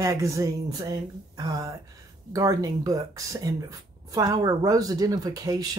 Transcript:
Magazines and gardening books and flower rose identification.